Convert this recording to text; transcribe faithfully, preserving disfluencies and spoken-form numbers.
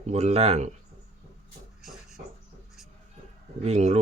บนล่าง วิ่ง